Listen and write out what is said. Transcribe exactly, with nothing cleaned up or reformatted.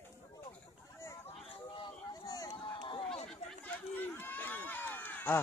Ah.